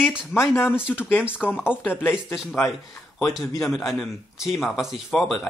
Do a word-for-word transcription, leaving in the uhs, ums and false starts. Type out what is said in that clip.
Mein Name ist YouTube Gamescom auf der PlayStation drei. Heute wieder mit einem Thema, was ich vorbereitet